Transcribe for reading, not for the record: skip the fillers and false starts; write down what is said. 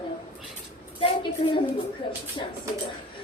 짧게 끝나는 만큼 쉽지 않습니다.